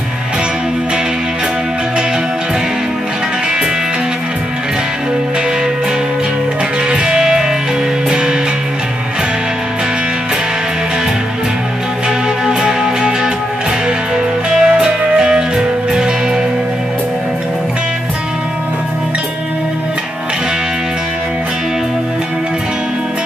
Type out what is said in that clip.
(no speech)